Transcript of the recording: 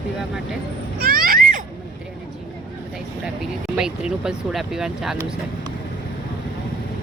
પીવા માટે. મૈત્રી અને જીનુ બધાએ સોડા પી લીધી. મૈત્રીનું પણ સોડા પીવાનું ચાલુ છે.